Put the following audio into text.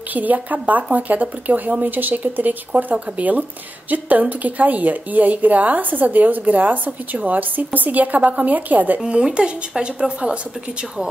Queria acabar com a queda porque eu realmente achei que eu teria que cortar o cabelo de tanto que caía. E aí, graças a Deus, graças ao Kit Horse, consegui acabar com a minha queda. Muita gente pede pra eu falar sobre o Kit.